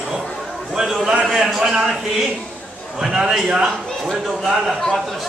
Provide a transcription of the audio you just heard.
Voy a doblar, vean, no hay nada aquí, no hay nada allá. Voy a doblar las cuatro.